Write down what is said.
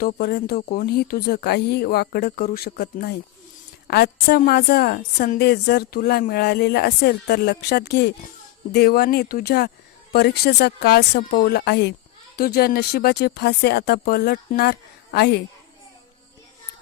तोपर्यंत कोणीही तुझं काही वाकडं करू शकत नाही. आजचा माझा संदेश जर तुला मिळालेला असेल तर लक्षात घे, देवाने तुझ्या परीक्षेचा काळ संपवला आहे. तुझ्या नशिबाचे फासे आता पलटणार आहे.